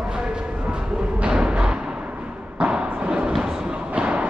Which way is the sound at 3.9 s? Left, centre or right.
Right.